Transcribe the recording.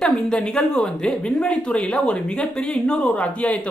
இந்த நிகழ்வு வந்து விண்வெளித்துறையில ஒரு மிகப்பெரிய இன்னொரு ஒரு அத்தியாயத்தை